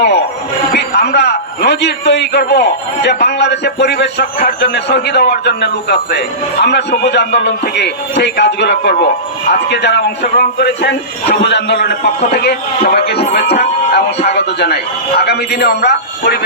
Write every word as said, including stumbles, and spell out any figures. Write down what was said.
আমরা নজির তৈরি করব যে বাংলাদেশে পরিবেশ রক্ষার জন্য শহীদ হওয়ার জন্য লোক আছে। আমরা সবুজ আন্দোলন থেকে সেই কাজগুলো করব। আজকে যারা অংশগ্রহণ করেছেন, সবুজ আন্দোলনের পক্ষ থেকে সবাইকে শুভেচ্ছা এবং স্বাগত জানাই। আগামী দিনে আমরা পরিবেশ।